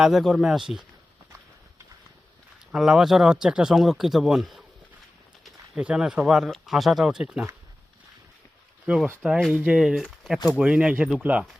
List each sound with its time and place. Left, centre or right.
0.0 s speech: centre
2.7 s speech: centre
5.7 s speech: centre
8.9 s speech: right
9.5 s speech: centre
10.6 s speech: centre